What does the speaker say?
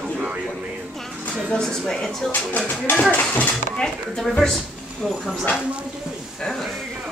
So it goes this way until the reverse, okay? The reverse rule comes up.